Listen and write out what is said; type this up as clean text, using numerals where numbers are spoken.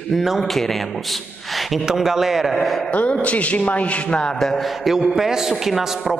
Não queremos. Então, galera, antes de mais nada, eu peço que nas